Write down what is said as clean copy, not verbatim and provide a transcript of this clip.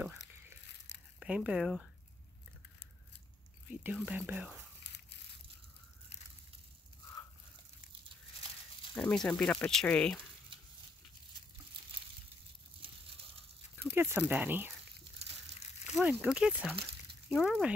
Bamboo. What are you doing, Bamboo? Remy's gonna beat up a tree. Go get some, Benny. Come on, go get some. You're all right.